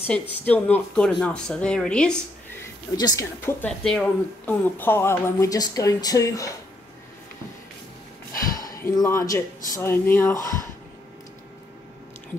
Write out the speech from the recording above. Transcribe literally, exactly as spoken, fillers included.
Still not good enough, so there it is. We're just going to put that there on the, on the pile, and we're just going to enlarge it. So now I'm